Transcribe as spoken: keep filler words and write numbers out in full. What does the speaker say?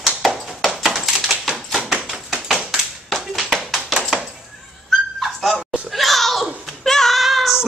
Stop. No! No!